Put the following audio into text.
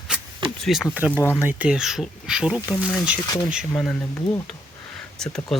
Тут, звісно, треба знайти шурупи менші, тонші, в мене не було, то це тако.